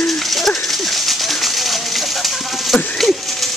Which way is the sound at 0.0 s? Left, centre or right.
Centre.